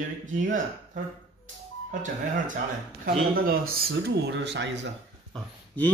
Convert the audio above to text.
银元，它真的还是假的？看那个四柱，这是啥意思啊？啊，银。